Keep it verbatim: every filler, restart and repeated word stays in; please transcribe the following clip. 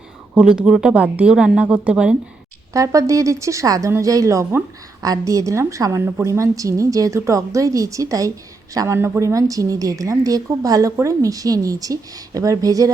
হলুদ গুঁড়োটা বাদ দিয়েও রান্না করতে পারেন। তারপর দিয়ে দিচ্ছি স্বাদ অনুযায়ী লবণ, আর দিয়ে দিলাম সামান্য পরিমাণ চিনি। যেহেতু টক দই দিয়েছি তাই সামান্য পরিমাণ চিনি দিয়ে দিলাম। দিয়ে খুব ভালো করে মিশিয়ে নিয়েছি। এবার ভেজে।